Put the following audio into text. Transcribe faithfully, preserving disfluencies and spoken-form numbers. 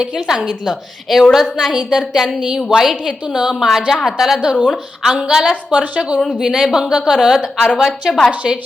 देखील सांगितलं. एवढंच नाही तर त्यांनी वाईट हेतून माझ्या हाताला धरून अंगाला स्पर्श करून विनयभंग करत अर्वाच्य भाषेत.